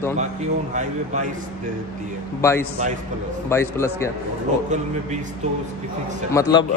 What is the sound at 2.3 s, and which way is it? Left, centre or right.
A man's voice, centre.